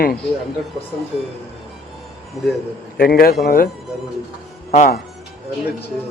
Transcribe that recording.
100% முடியாது. எங்கே சொன்னது? தருமபுரி. ஆ. இறந்துச்சு.